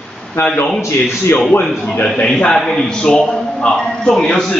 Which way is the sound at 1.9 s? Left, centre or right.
Centre.